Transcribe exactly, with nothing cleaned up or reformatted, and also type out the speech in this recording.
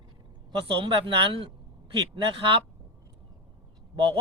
ผสมแบบนั้นผิดนะครับ บอก